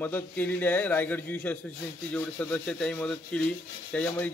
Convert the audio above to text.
मदत केलेली आहे. रायगड ज्युइश असोसिएशनचे जेवढे सदस्य त्यांनी मदत केली. त्याच्यामध्ये.